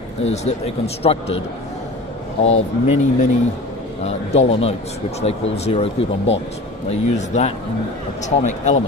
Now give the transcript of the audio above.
is that they're constructed of many, many dollar notes, which they call zero coupon bonds. They use that atomic element.